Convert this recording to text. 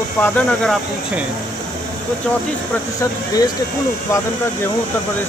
उत्पादन अगर आप पूछें तो 34% देश के कुल उत्पादन का गेहूं उत्तर प्रदेश।